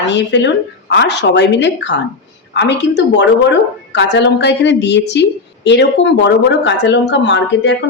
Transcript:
বানিয়ে ফেলুন আর সবাই মিলে খান। আমি কিন্তু বড় বড় কাঁচা লঙ্কা এখানে দিয়েছি। এরকম বড় বড় কাঁচা লঙ্কা মার্কেটে এখন।